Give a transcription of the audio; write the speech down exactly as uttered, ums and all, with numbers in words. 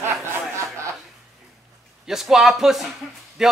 Your squad pussy.